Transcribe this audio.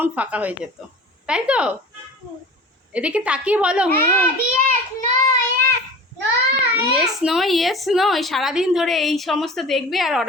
ফাঁকা হয়ে যেত, তাই তো? এদিকে তাকিয়ে বলো। হুম। Yes, no, yes, no, yes, no. সারাদিন ধরে এই সমস্ত দেখবে আর অর্ডার।